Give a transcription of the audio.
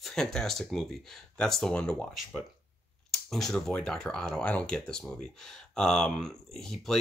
Fantastic movie. That's the one to watch, but you should avoid Dr. Otto. I don't get this movie. He plays.